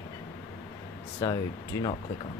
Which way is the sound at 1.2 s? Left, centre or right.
Centre.